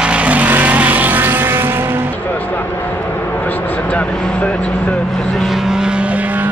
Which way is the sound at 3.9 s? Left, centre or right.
Left.